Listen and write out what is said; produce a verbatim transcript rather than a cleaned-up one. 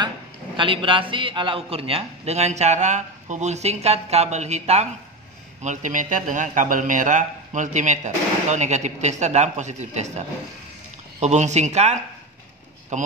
Kalibrasi alat ukurnya dengan cara hubung singkat kabel hitam multimeter dengan kabel merah multimeter atau negatif tester dan positif tester. Hubung singkat.